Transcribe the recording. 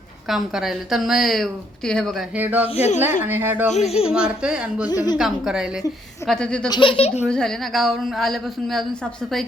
काम करायला. तन्मय ते हे बघा, हे डॉग घेतलाय आणि ह्या डॉगने तिथं मारतोय आणि बोलतोय मी काम करायले. का तर तिथं थोडीशी धूळ झाली ना. गावावरून आल्यापासून मी अजून साफसफाई.